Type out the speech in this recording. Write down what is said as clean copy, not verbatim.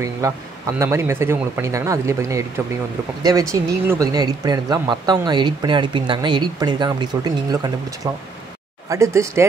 அந்த மாதிரி மெசேஜ் உங்களுக்கு பண்ணியிருந்தாங்கன்னா அதுலேயே பார்த்தீங்கன்னா எடிட் அப்படின்னு வந்திருக்கும். இதை வச்சு நீங்களும் பார்த்தீங்கன்னா எடிட் பண்ணி அனுப்பலாம். மற்றவங்க எடிட் பண்ணி அனுப்பியிருந்தாங்கன்னா எடிட் பண்ணியிருக்காங்க அப்படின்னு சொல்லிட்டு நீங்களும் கண்டுபிடிச்சிக்கலாம். அடுத்து.